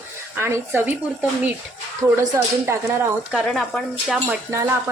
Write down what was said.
आणि चवीपुरतं मीठ थोडंसं अजून टाकणार आहोत, कारण आपण त्या मटणाला आपण.